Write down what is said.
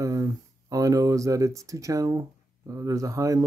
All I know is that it's two channel. There's a high and low.